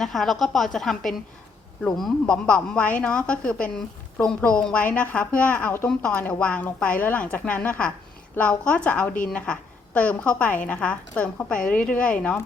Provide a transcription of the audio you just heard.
นะคะแล้วก็ปอจะทำเป็น หลุมบอมๆไว้เนาะก็คือเป็นโพรงๆไว้นะคะ เพื่อเอาตุ้มตอเนี่ยวางลงไปแล้วหลังจากนั้นนะคะเราก็จะเอาดินนะคะ เติมเข้าไปนะคะ เติมเข้าไปเรื่อยๆเนาะ